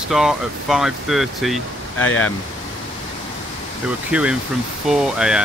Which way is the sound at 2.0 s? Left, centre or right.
Left.